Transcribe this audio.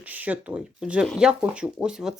Що той. Отже, я хочу ось.